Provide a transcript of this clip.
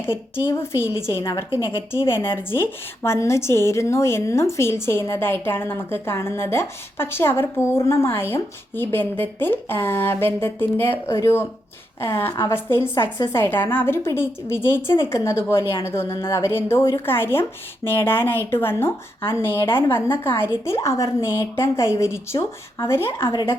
Negative feel ചെയ്യുന്ന, അവർക്ക് negative energy വന്നു ചേരുന്നു എന്നും ഫീൽ ചെയ്യുന്നതായിട്ടാണ് നമുക്ക് കാണുന്നത്. പക്ഷെ അവർ പൂർണ്ണമായും ഈ ബന്ധത്തിന്റെ ഒരു അവസ്ഥയിൽ സക്സസ് ആയിട്ട്, കാരണം അവർ വിജയിച്ച് നിൽക്കുന്നത് പോലെയാണ് തോന്നുന്നത്. അവരെന്തോ ഒരു കാര്യം നേടാനായിട്ട് വന്നു. ആ നേടാൻ വന്ന കാര്യത്തിൽ അവർ നേട്ടം കൈവരിച്ചു. അവർ അവരുടെ